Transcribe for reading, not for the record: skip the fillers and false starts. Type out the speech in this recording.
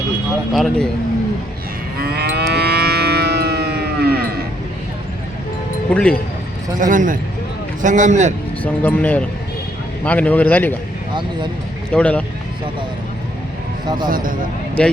पारडी आहे. कुठली? संगमनेर, संगमनेर. संगमनेर. मागणी वगैरे झाली का? मागणी झाली. केवढ्याला? 7,000, 7,000. द्यायची.